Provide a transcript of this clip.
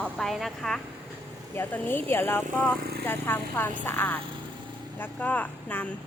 ต่อไปนะคะ เดี๋ยวตอนนี้เดี๋ยวเราก็จะทำความสะอาด แล้วก็นำ